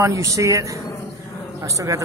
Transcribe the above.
You see it. I still got the